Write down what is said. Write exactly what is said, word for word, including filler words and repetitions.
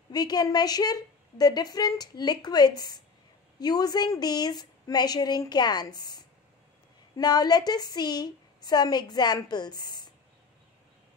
We can measure the different liquids using these measuring cans. Now let us see some examples.